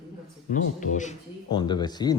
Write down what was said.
Ну тож. Он дивись, їй.